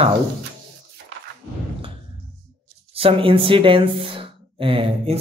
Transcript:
Now, some incidents.